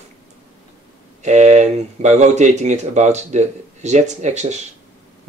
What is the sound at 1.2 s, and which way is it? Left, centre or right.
Speech, right.